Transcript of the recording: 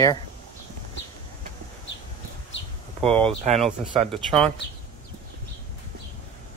Here. Pull all the panels inside the trunk.